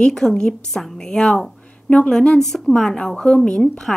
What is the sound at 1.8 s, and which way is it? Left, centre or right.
A woman's voice, left.